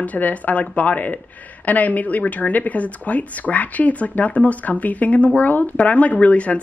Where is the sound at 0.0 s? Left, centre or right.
Left.